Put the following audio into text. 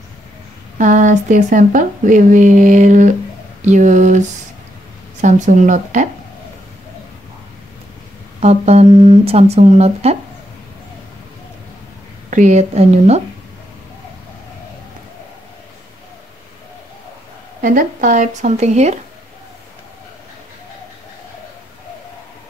As the example, we will use Samsung Note app. Open Samsung Note app, create a new note, and then type something here.